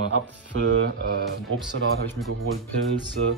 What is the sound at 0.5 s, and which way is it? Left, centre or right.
Speech, right.